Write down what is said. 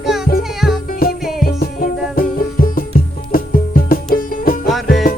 কাছে আপনি বেশি দামি। আরে।